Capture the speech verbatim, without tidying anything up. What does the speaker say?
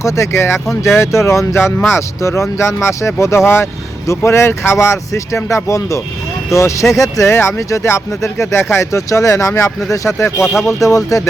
থেকে এখন যেহেতু রমজান মাস, তো রমজান মাসে বোধহয় দুপুরের খাবার সিস্টেমটা বন্ধ। তো সেক্ষেত্রে আমি যদি আপনাদেরকে দেখাই, তো চলেন আমি আপনাদের সাথে কথা বলতে বলতে।